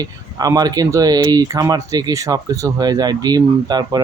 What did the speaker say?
আমার কিন্তু এই খামার থেকে সব কিছু হয়ে যায়, ডিম, তারপরে।